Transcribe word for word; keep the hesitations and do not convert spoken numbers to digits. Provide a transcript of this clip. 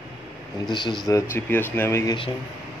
And this is the G P S navigation.